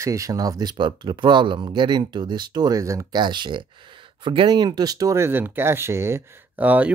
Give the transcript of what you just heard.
Of this particular problem, get into the storage and cache. For getting into storage and cache, you